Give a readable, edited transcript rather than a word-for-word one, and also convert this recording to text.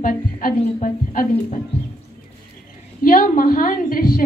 Agnipath, Agnipath. यह महान दृश्य।